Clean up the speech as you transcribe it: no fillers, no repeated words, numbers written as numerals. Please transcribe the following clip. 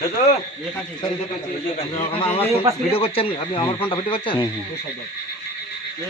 আমার ভিডিও করছেন আপনি? আমার ফোনটা ভিডিও করছেন?